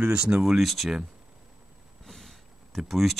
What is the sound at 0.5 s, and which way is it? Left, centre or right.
Speech, centre.